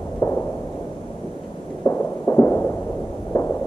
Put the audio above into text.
(no speech)